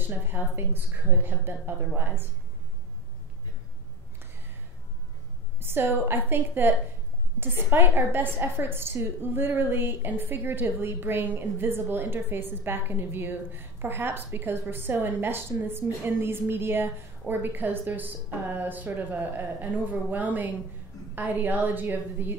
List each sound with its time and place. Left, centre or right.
0.0 s a woman's voice: right
5.6 s a woman's voice: right